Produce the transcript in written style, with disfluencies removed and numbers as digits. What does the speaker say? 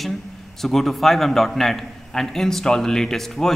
So go to fivem.net and install the latest version.